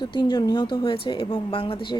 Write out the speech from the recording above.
3 জন নিহত হয়েছে এবং বাংলাদেশের।